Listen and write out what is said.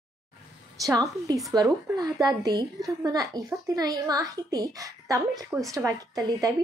ಚಾಮುಂಡಿ ಸ್ವರೂಪಳಾದ ದೇವಿರಮ್ಮನ ಇವತ್ತಿನ ಈ ಮಾಹಿತಿ ತಮ್ಮೆಲ್ಲರಿಗೂ ಇಷ್ಟವಾಗಿದ್ದಲ್ಲಿ ದಯವಿಟ್ಟು.